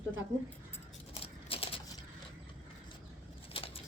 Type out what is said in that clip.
থাকুক।